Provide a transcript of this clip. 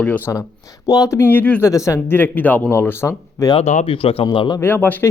Oluyor sana. Bu 6700'le de sen direkt bir daha bunu alırsan veya daha büyük rakamlarla veya başka